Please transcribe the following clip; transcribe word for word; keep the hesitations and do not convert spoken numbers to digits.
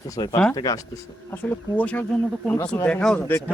ওই পাশ থেকে আসতেছে। আসলে কুয়াশার জন্য তো কোনো কিছু দেখাও যাচ্ছে না।